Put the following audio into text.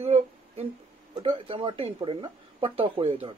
এগুলো ওটা তেমন একটা ইম্পর্টেন্ট না, বাট তাও করে যেতে হবে।